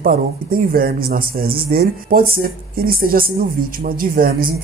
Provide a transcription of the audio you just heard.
Reparou que tem vermes nas fezes dele, pode ser que ele esteja sendo vítima de vermes.